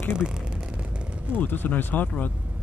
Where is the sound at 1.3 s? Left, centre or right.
Left.